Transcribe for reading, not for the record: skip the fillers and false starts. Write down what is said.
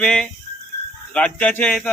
राज्याचे.